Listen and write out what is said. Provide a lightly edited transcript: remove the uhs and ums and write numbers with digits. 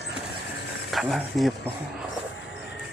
Kal·a biap.